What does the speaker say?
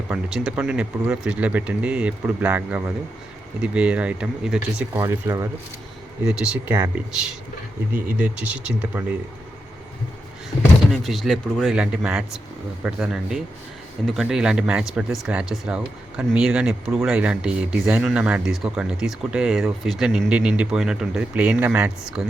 చింతపండుని ఎప్పుడు కూడా ఫ్రిడ్జ్లో పెట్టండి, ఎప్పుడు బ్లాక్గా అవ్వదు. ఇది వేరే ఐటమ్. ఇది వచ్చేసి కాలీఫ్లవర్, ఇది వచ్చేసి క్యాబేజ్, ఇది వచ్చేసి చింతపండు. సో నేను ఫ్రిడ్జ్లో ఎప్పుడు కూడా ఇలాంటి మ్యాట్స్ పెడతానండి, ఎందుకంటే ఇలాంటి మ్యాట్స్ పెడితే స్క్రాచెస్ రావు. కానీ మీరు కానీ ఎప్పుడు కూడా ఇలాంటి డిజైన్ ఉన్న మ్యాట్ తీసుకోకండి. తీసుకుంటే ఏదో ఫ్రిడ్జ్లో నిండిపోయినట్టు ఉంటుంది. ప్లెయిన్గా మ్యాట్స్ తీసుకొని.